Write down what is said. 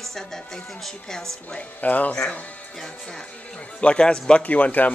Said that they think she passed away. Oh. So, yeah, Kat. Like I asked Bucky one time.